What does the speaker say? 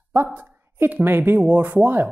But it may be worthwhile.